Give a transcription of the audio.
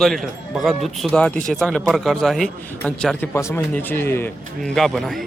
Litre. बघा, दूध सुद्धा अतिशय चांगल्या प्रकारचं आहे आणि 4 ते 5 महिन्याची गाभण आहे.